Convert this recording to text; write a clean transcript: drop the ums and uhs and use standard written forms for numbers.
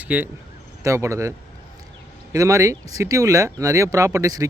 தேவைப்படுது. இது மாதிரி சிட்டி உள்ள நிறைய ப்ராப்பர்ட்டிஸ்.